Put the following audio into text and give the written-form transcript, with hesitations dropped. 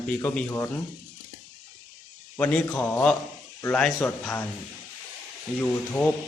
ปีก็มีหน วันนี้ขอไลฟ์สดผ่าน YouTube.